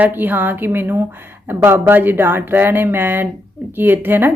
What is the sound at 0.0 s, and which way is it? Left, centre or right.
A woman's voice, right.